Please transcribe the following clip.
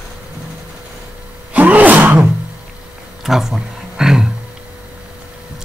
عفوا.